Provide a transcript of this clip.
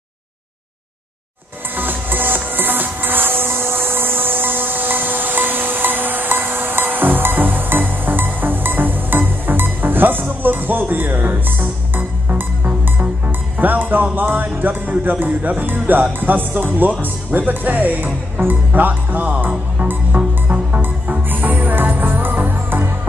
Custom Look Clothiers. Found online, www.customlooks.com. Here I go.